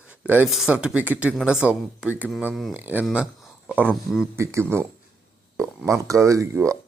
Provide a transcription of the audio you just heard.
Life സർട്ടിഫിക്കറ്റും കൂടെ സമർപ്പിക്കണം എന്ന് ഓർമ്മിപ്പിക്കുന്നു. മറക്കാതിരിക്കുക.